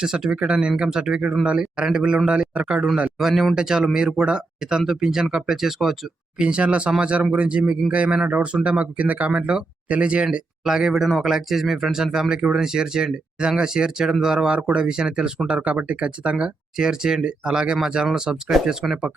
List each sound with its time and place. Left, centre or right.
0.0 s speech: centre
3.2 s speech: centre
6.4 s speech: right
9.3 s speech: centre
10.6 s speech: centre